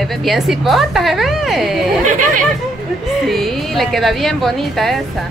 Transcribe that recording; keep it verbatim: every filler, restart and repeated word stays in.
Bien cipota se ve. Sí, le queda bien bonita esa.